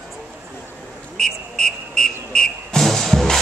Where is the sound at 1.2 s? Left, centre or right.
Centre.